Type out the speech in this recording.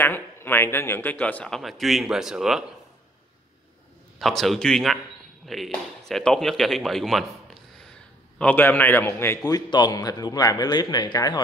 Gắng mang đến những cái cơ sở mà chuyên về sửa, thật sự chuyên á, thì sẽ tốt nhất cho thiết bị của mình. Ok, hôm nay là một ngày cuối tuần thì cũng làm cái clip này cái thôi.